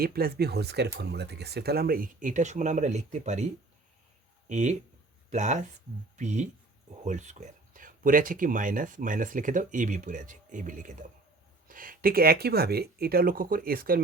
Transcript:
A plus B whole square formula থেকে এসেছে। তাহলে আমরা এটা সমান আমরা লিখতে পারি A plus B whole square। পড়ে আছে কি? মাইনাস, মাইনাস লিখে দাও। এ বি পড়ে আছে, এ বি লিখে দাও। ঠিক একইভাবে এটা লক্ষ্য কর, এ স্কোয়ার।